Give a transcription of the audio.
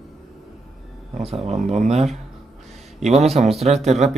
Vamos a abandonar y vamos a mostrarte rápido.